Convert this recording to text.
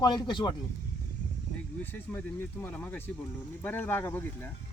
Quality कशी वाटली? एक विशेष म्हणजे मी तुम्हाला मगाशी बोललो, मी बऱ्याच बागा बघितल्या.